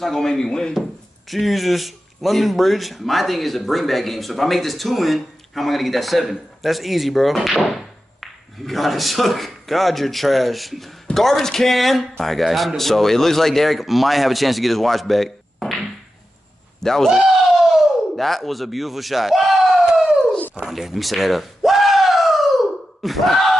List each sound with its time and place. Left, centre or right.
0.0 s speech: centre
0.3 s speech: centre
1.3 s speech: centre
17.1 s a sound: centre
18.1 s a man's voice: centre
20.6 s a sound: centre
23.0 s speech: centre